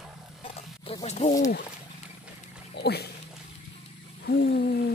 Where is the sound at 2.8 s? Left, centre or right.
Left.